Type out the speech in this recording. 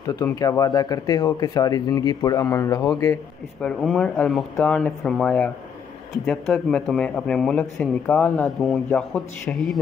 तो तुम क्या वादा करते हो कि सारी ज़िंदगी पुरअमन रहोगे? इस पर उमर अल मुख्तार ने फरमाया कि जब तक मैं तुम्हें अपने मुल्क से निकाल ना दूँ या ख़ुद शहीद।